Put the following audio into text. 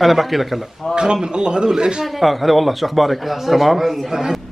أنا بحكي لك هلا. كرم من الله هذا ولا إيش؟ هلا والله، شو أخبارك؟ تمام.